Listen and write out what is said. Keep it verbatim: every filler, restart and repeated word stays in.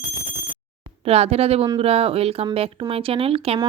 Radhe Radhe বন্ধুরা, welcome back to my channel. কেমন?